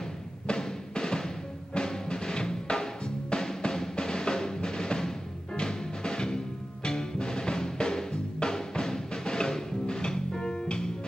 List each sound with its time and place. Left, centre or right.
0.5 s music: centre